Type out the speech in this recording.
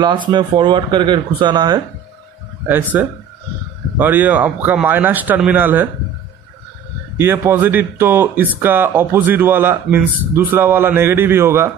Plus में forward करके घुसाना है ऐसे। और ये आपका माइनस टर्मिनल है, ये पॉजिटिव तो इसका ऑपोजिट वाला मीन्स दूसरा वाला नेगेटिव ही होगा।